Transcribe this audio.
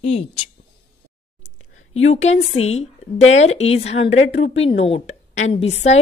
Each. You can see there is 100 rupee note and beside